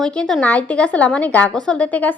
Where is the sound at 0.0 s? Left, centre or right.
Centre.